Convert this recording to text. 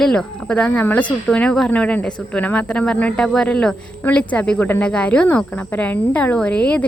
അപ്പോൾ ഇതാ നമ്മൾ സുട്ടൂനെ പറഞ്ഞു വിടണ്ടേ? സുട്ടൂനെ മാത്രം പറഞ്ഞു വിട്ടാൽ പോരല്ലോ, നമ്മൾ ഇച്ചാപ്പിക്കുട്ടന്റെ കാര്യവും നോക്കണം. അപ്പോൾ രണ്ടാളും ഒരേ ഇതിൽ.